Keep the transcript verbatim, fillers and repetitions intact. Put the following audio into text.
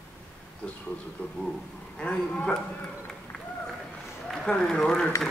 This was a good move. I know you, you, pro- you probably have an order to.